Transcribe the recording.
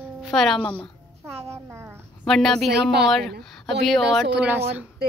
फरा मामा, वरना अभी हम और अभी और थोड़ा सा।